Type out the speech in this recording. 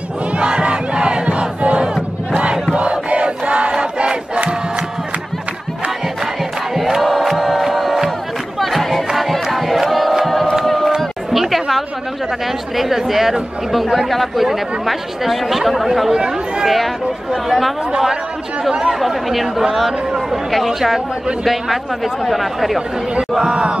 O Maraca é nosso, vai começar a festa. Dale, dale, dale, oh. Dale, dale, dale, oh. Intervalo, o Flamengo já tá ganhando de 3-0 e Bangu é aquela coisa, né? Por mais que esteja chuviscando, tá um calor do inferno. Mas vambora, último jogo de futebol feminino do ano, que a gente já ganha mais uma vez o Campeonato Carioca.